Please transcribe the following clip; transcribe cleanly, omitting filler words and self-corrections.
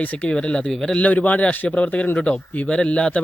പൈസയ്ക്ക് വിവരമില്ലാത്ത, വിവരമെല്ലാം ഒരുപാട് രാഷ്ട്രീയ പ്രവർത്തകരുണ്ട് കേട്ടോ. വിവരമില്ലാത്ത.